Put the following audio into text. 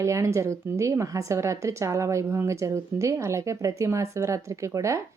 కళ్యాణం జరుగుతుంది. మహాశివరాత్రి చాలా వైభవంగా జరుగుతుంది. అలాగే ప్రతి మహాశివరాత్రికి కూడా.